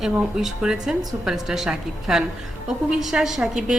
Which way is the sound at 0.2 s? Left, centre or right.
Centre.